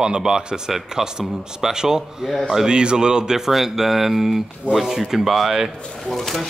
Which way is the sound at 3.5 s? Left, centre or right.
Centre.